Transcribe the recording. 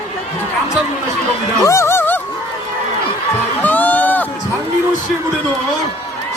아주 깜짝 놀라실 겁니다. 자, 이 여러분들 장민호 씨의 무대도.